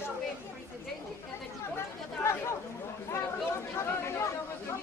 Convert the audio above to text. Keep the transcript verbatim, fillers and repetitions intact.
Presidentit edhe çdo qytetari që do.